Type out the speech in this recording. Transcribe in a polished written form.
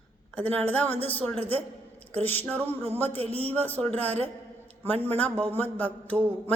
அதனால தான் வந்து சொல்கிறது, கிருஷ்ணரும் ரொம்ப தெளிவாக சொல்கிறாரு, மன்மனா பௌமத் பக்தோ.